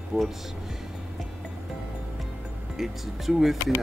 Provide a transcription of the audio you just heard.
But it's a two-way thing.